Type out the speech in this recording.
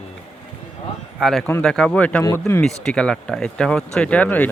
আর এখন দেখাবো এটার মধ্যে মিষ্টি কালারটা। এটা হচ্ছে এটার।